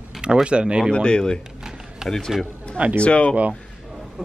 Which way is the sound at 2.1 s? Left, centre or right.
Centre.